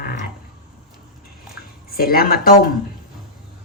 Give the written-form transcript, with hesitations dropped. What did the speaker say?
เสร็จแล้วมาต้ม